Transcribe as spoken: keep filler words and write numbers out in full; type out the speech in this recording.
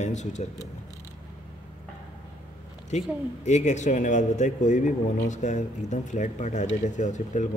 Suture कहते हैं। ठीक, एक एक्स्ट्रा मैंने बात बताई, कोई भी बोन हो उसका एकदम फ्लैट पार्ट आ जाए, जैसे ऑक्सीपिटल।